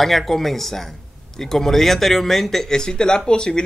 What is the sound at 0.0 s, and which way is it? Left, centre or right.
A man's voice, centre.